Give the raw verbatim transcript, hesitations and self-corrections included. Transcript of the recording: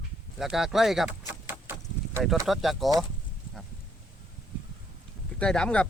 แล้วก็ใกล้ครับ ไก่ทอดๆจากกอครับ พริกไทยดำครับ